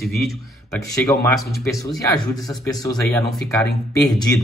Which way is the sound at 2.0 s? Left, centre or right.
Centre.